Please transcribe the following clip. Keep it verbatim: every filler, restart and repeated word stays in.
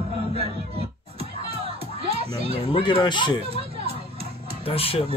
No, no, look at that shit. That shit.